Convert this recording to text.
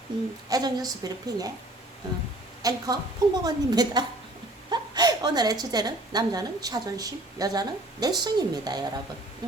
애정뉴스 브리핑의 앵커 풍복원입니다. 오늘의 주제는 남자는 자존심, 여자는 내숭입니다, 여러분.